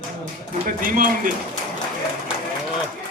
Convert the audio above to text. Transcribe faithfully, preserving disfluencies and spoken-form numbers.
అంత ధీమా ఉంది.